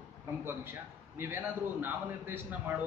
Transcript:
ಪ್ರಮುಖವಾದ ವಿಷಯ. ನೀವೇನಾದರೂ ನಾಮನಿರ್ದೇಶನ ಮಾಡುವ.